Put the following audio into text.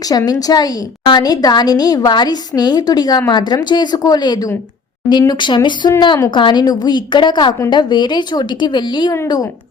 క్షమించాయి. కానీ దానిని వారి స్నేహితుడిగా మాత్రం చేసుకోలేదు. నిన్ను క్షమిస్తున్నాము, కానీ నువ్వు ఇక్కడ కాకుండా వేరే చోటికి వెళ్ళి ఉండు.